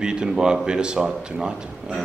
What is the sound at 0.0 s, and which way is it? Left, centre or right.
A man's voice, centre.